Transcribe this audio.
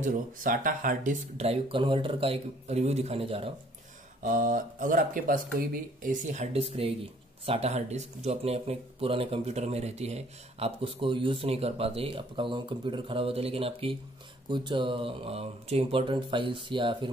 Zero SATA hard disk drive converter का एक review दिखाने जा रहा हूँ। अगर आपके पास कोई भी ऐसी हार्ड डिस्क रहेगी, साटा हार्ड डिस्क, जो अपने अपने पुराने कंप्यूटर में रहती है, आप उसको यूज़ नहीं कर पाते, आपका कंप्यूटर ख़राब होता है, लेकिन आपकी कुछ जो इम्पोर्टेंट फाइल्स या फिर।